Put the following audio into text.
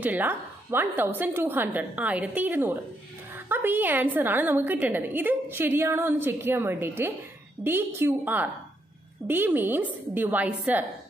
1200, 1200. അപ്പോൾ ഈ ആൻസറാണ് നമുക്ക് കിട്ടേണ്ടത്. ഇത് ശരിയാണോ എന്ന് ചെക്ക് ചെയ്യാൻ വേണ്ടിയിട്ട് DQR, D means divisor.